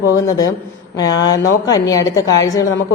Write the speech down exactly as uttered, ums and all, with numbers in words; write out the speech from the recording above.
പോകുന്നത്. നോക്കാം ഇനി അടുത്ത കാഴ്ചകൾ നമുക്ക്.